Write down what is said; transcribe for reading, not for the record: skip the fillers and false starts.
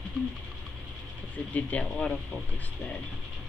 Because it did that autofocus thing.